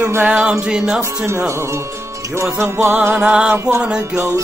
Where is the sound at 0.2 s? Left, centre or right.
Centre.